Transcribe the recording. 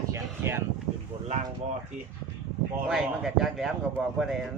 แคนแคน เป็นบนล่างบ่ที่บ่ ไว้มันก็จักแหลมก็บอกว่าได้